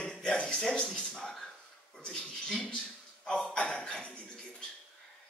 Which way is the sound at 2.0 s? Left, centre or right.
Left.